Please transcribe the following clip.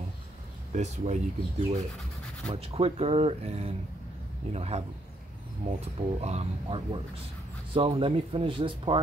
This way you can do it much quicker and, you know, have multiple artworks. So let me finish this part.